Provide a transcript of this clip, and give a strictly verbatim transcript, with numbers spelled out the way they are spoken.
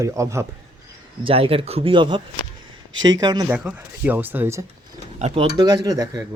অভাব, জায়গার খুবই অভাব, সেই কারণে দেখো কী অবস্থা হয়েছে। আর পদ্ম গাছগুলো দেখো একবার।